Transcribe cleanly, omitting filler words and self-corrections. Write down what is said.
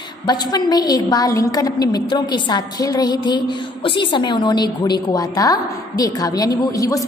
बचपन में एक बार लिंकन अपने मित्रों के साथ खेल रहे थे, उसी समय उन्होंने एक घोड़े को आता देखा, यानी वो he was.